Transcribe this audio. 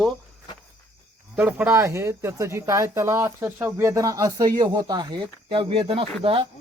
तडफडा आहे त्याचं जी काय त्याला अक्षरशः वेदना असह्य होत आहेत, त्या वेदना सुद्धा.